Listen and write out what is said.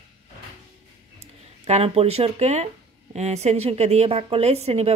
কারণ পরিসরকে শ্রেণী সংখ্যা দিয়ে ভাগ করলে শ্রেণী।